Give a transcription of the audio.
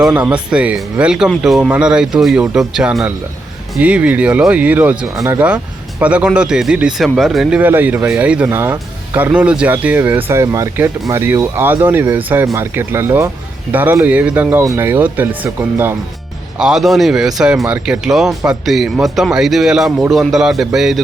Hello నమస్తే, welcome to మన రైతు యూట్యూబ్ ఛానల్. ఈ వీడియోలో ఈరోజు అనగా 11వ తేదీ డిసెంబర్ 2025న కర్నూలు జాతీయ వ్యవసాయ మార్కెట్ మరియు ఆదోని వ్యవసాయ మార్కెట్లలో ధరలు ఏ విధంగా ఉన్నాయో తెలుసుకుందాం. ఆదోని వ్యవసాయ మార్కెట్లో పత్తి మొత్తం 5375.